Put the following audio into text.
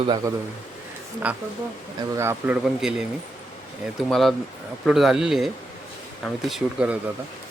दाखवतो मी. हे बघा, अपलोड पण केली आहे मी. हे तुम्हाला अपलोड झालेली आहे, आम्ही ती शूट करत होतो आता.